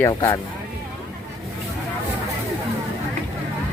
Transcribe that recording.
ดียวกัน